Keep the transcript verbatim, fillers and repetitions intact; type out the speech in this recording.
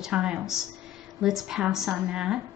Tiles. Let's pass on that.